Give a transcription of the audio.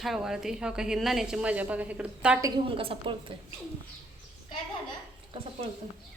हळवाळते हो का. ही नाण्याची मजा बघा, इकडं ताट घेऊन कसा पळतोय. काय झालं? कसा पळतोय.